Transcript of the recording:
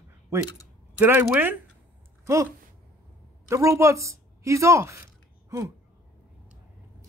Wait, did I win? Oh, the robot's, he's off. Oh.